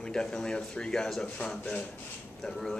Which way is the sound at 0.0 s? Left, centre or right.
Centre.